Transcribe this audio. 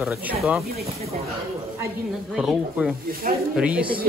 Окорочка, крупы, рис.